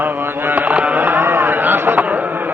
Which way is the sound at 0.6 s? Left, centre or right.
Right.